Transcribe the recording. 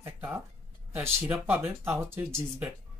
একটা সিরাপ পাবেন, তা হচ্ছে জিসবেট।